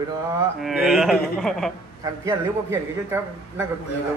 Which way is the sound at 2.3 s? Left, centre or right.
Centre.